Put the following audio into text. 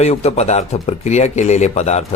युक्त पदार्थ, प्रक्रिया केलेले पदार्थ.